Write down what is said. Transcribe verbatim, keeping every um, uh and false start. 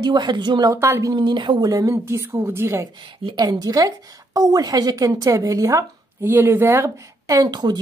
دي واحد الجملة وطالبين مني نحولها من discours direct ل indirect، أول حاجة كنتابه ليها هي le verbe introduire.